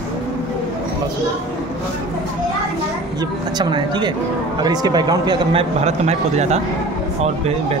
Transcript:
बहुत सुंदर, ये अच्छा बनाया है, ठीक है। अगर इसके बैकग्राउंड पे अगर मैप, भारत का मैप हो जाता और।